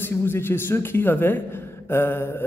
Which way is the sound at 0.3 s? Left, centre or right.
Left.